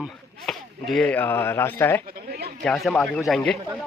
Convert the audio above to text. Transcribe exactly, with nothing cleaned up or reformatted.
जो ये रास्ता है यहाँ से हम आगे को जाएंगे।